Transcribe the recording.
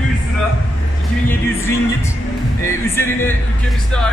Lira, 2700 ringgit. Üzerine ülkemizde.